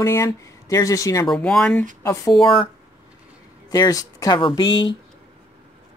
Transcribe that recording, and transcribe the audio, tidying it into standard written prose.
Conan. There's issue number 1 of 4. There's cover B.